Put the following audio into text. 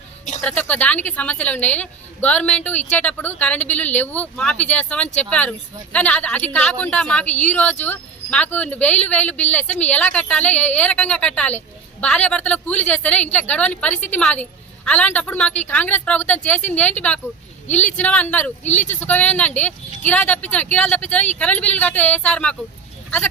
ప్రతి ఒక్క దానికి సమస్యలు ఉన్నాయి. గవర్నమెంట్ ఇచ్చేటప్పుడు కరెంటు బిల్లులు లేవు, మాఫీ చేస్తామని చెప్పారు. కానీ అది కాకుండా మాకు ఈ రోజు మాకు వేలు వేలు బిల్లు వేస్తే మేము ఎలా కట్టాలి, ఏ రకంగా కట్టాలి? భార్య భర్తలు కూలి చేస్తేనే ఇంట్లో గడవని పరిస్థితి మాది. అలాంటప్పుడు మాకు ఈ కాంగ్రెస్ ప్రభుత్వం చేసింది ఏంటి? మాకు ఇల్లు ఇచ్చినావా అన్నారు. ఇల్లు ఇచ్చి సుఖమేందండి? కిరాయి తప్పించిన ఈ కరెంటు బిల్లులు కట్టే వేసారు మాకు. అసలు.